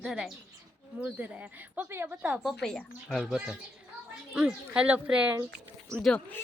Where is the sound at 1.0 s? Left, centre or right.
Centre.